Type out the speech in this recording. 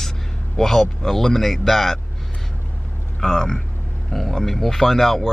Will help eliminate that. Well, I mean, we'll find out where.